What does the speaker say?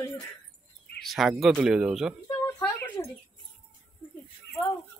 ଶାଗ ତୋଳିବାକୁ ଯାଉଛ?